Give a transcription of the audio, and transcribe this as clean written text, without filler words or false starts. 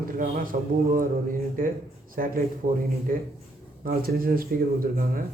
கொடுத்துருக்காங்கன்னா சப்வூஃபர் ஒரு unit, satellite 4 unit, 4 சின்ன சின்ன ஸ்பீக்கர் கொடுத்துருக்காங்க.